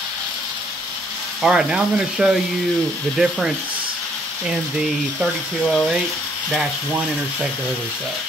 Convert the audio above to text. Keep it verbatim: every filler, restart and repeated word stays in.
All right, now I'm gonna show you the difference in the thirty-two oh eight dash one interstate delivery set.